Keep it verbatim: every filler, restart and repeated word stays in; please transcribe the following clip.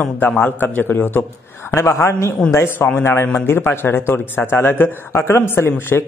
મુદ્દામાલ કબજે કર્યો હતો અને બહારની ઊંડાઈ સ્વામિનારાયણ મંદિર પાછળ રહેતો રિક્ષા ચાલક અકરમ સલીમ શેખ.